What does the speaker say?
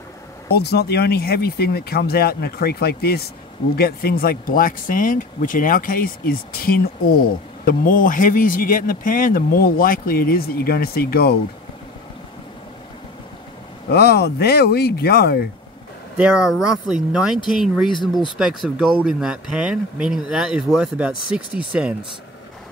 Gold's not the only heavy thing that comes out in a creek like this. We'll get things like black sand, which in our case is tin ore. The more heavies you get in the pan, the more likely it is that you're going to see gold. Oh, there we go. There are roughly 19 reasonable specks of gold in that pan, meaning that that is worth about 60 cents.